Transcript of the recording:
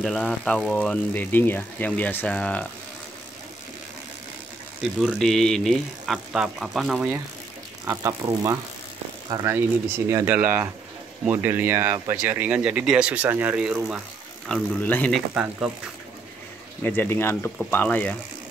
Adalah tawon bedding ya, yang biasa tidur di ini atap, apa namanya, atap rumah. Karena ini di sini adalah modelnya baja ringan, jadi dia susah nyari rumah. Alhamdulillah ini ketangkep, nggak jadi ngantuk kepala ya.